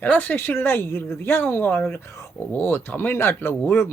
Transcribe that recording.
எல்லா செக்ஷன் தான் இருக்குது. ஏன் அவங்க தமிழ்நாட்டில் ஊழல்.